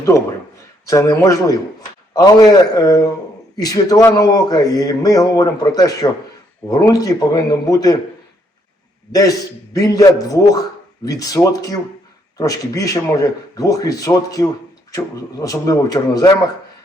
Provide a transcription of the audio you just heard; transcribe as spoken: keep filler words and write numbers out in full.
Добрив. Це неможливо. Але е, і світова наука, і ми говоримо про те, що в ґрунті повинно бути десь біля двох відсотків, трошки більше, може, двох відсотків, особливо в чорноземах.